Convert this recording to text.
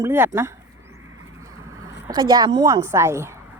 เลือดนะ แล้วก็ยาม่วงใส่